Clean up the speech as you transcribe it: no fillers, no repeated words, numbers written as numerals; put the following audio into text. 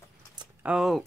Oh,